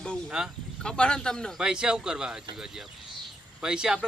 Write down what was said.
બહુ. હા. ખબર હે ને તમને? પૈસા શું કરવા હજી હજી પૈસા આપણે.